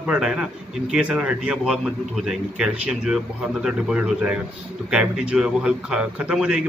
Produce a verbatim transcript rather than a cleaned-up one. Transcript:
पढ़ रहा है ना, इनकेस अगर हड्डियाँ बहुत मजबूत हो जाएंगी, कैल्शियम जो है बहुत ज़्यादा डिपॉजिट हो जाएगा, तो कैविटी जो है वो हल्का खत्म हो जाएगी।